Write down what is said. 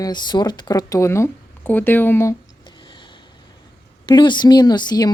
Сорт кротону кодеуму. Плюс-мінус їм.